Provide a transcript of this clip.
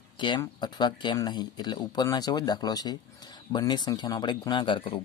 કેમ અથવા કેમ નહીં? એટલે ઉપરના જેવો જ દાખલો છે. બંને સંખ્યાનો આપણે ગુણાકાર કરવો.